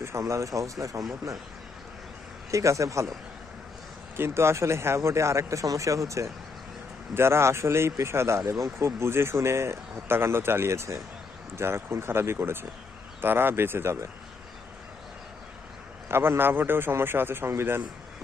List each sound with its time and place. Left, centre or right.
0.0 s speech: right
2.5 s speech: right
4.2 s speech: right
7.1 s speech: right
16.0 s speech: right